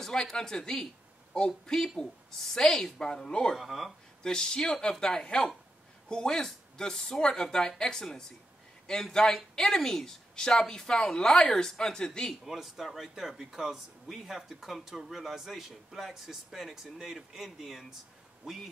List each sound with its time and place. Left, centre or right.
0.0 s speech: centre
3.5 s a man's voice: centre
4.2 s speech: centre
12.4 s a man's voice: centre